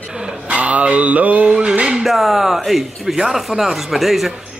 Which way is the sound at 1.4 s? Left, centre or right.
Right.